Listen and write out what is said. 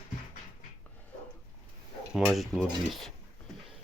Майже кіло 200.